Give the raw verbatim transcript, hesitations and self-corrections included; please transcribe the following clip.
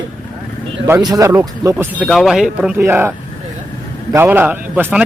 बावीस हजार लोक लोकवस्तीचं गाव आहे, परंतु या गावाला बसस्थानक.